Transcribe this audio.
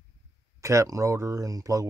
Cap, rotor, and plug.